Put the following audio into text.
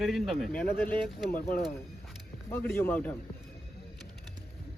કરી ને તમે. મહેનત એટલે એક નંબર, પણ બગડી ગયો માવઠામાં.